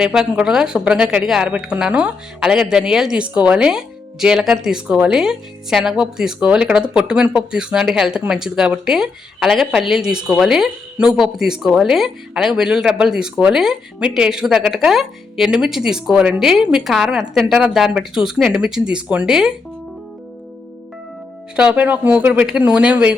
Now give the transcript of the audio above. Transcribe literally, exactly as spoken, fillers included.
కరివేపాకును కూడా శుభ్రంగా కడిగి ఆరబెట్టుకున్నాను. అలాగే ధనియాలు తీసుకోవాలి, జీలకర్ర తీసుకోవాలి, శనగపప్పు తీసుకోవాలి. ఇక్కడ పొట్టు మినపప్పు తీసుకున్నాను, హెల్త్కి మంచిది కాబట్టి. అలాగే పల్లీలు తీసుకోవాలి, నువ్వుపప్పు తీసుకోవాలి, అలాగే వెల్లుల్లి రబ్బలు తీసుకోవాలి. మీ టేస్ట్కి తగ్గట్టుగా ఎండుమిర్చి తీసుకోవాలండి. మీ కారం ఎంత తింటారో దాన్ని బట్టి చూసుకుని ఎండుమిర్చిని తీసుకోండి. స్టవ్ పైన ఒక మూకుడు పెట్టుకుని నూనె వేయ.